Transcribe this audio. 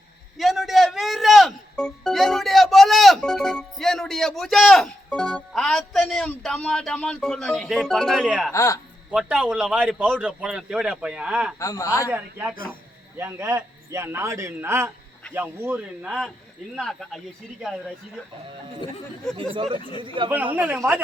என்னுடைய வீரம், என்னுடைய பலம், என்னுடைய புஜம் அத்தனையும் டமா டமான்னு சொல்லணே. டேய் பங்காளியா, கொட்டா உள்ள வாரி பவுடரை போடணும் தேவடியா பையன். ஆமா. வாத்தியாரை கேட்கணும், ஏங்க என் நாடு என்ன, என் ஊர் என்ன, என்ன ஐயோ சிரிக்காத சிரி. இப்ப நான் உன்ன.